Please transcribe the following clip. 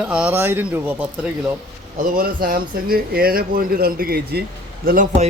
6000 രൂപ, 10.5 കിലോ. അതുപോലെ Samsung 7.2 kg, ഇതെല്ലാം 5.